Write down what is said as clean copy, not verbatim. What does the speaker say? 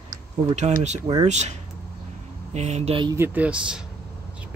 Over time as it wears, and you get this.